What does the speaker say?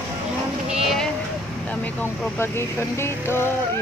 And here, dami kong propagation dito.